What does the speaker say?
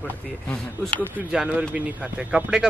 पड़ती है, उसको फिर जानवर भी नहीं खाते। कपड़े का।